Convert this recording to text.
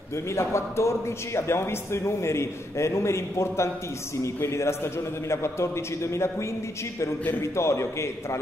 2014. Abbiamo visto i numeri, numeri importantissimi, quelli della stagione 2014-2015, per un territorio che tra le